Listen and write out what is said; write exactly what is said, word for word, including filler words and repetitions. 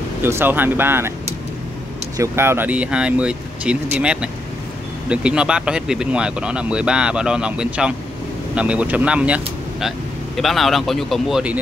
Chiều sâu hai mươi ba này, chiều cao là đi hai mươi chín xăng ti mét này. Đường kính nó bát đo hết vì bên ngoài của nó là mười ba và đo lòng bên trong là mười một chấm năm nhé. Đấy. Thì bác nào đang có nhu cầu mua thì